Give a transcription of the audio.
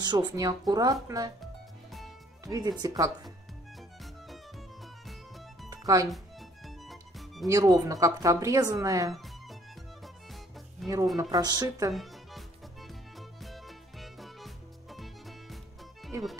Шов неаккуратно. Видите, как ткань неровно как-то обрезанная, неровно прошита. И вот